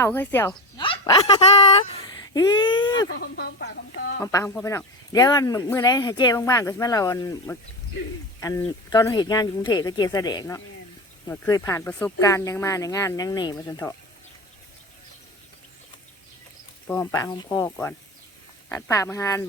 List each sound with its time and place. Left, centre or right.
0.0 s a woman's voice: centre
1.9 s a sound: centre
3.2 s speech: left
4.2 s speech: centre
16.9 s speech: centre